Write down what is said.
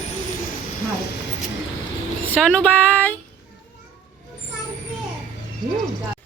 Sonubhai.